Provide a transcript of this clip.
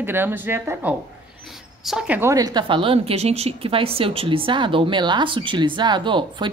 Gramas de etanol. Só que agora ele está falando que vai ser utilizado, ó, o melaço utilizado, ó, foi